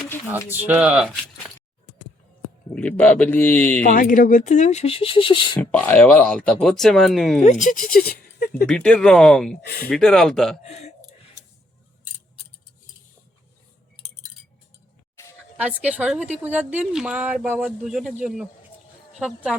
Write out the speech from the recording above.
আচ্ছা, বলি বাবলি। পা গিরো করতে যাবে। পায়ে আবার আলতা পড়ছে মানু, বিটের রং, বিটের আলতা। আজকে সরস্বতী পূজার দিন, মা আর বাবার দুজনের জন্য সব।